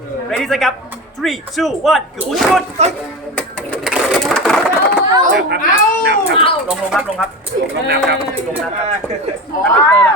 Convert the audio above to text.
Ready ครับ 3 2 1 go shoot! นับครับนับครับ ลงลงครับลงครับ ลงน้ำครับ ลงนะครับ